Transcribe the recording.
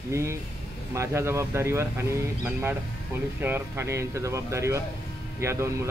मी माझ्या जबाबदारीवर आणि मनमाड पोलीस शहर ठाणे यांच्या जबाबदारीवर या दोन मुलांना.